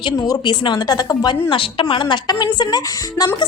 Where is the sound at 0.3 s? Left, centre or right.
Left.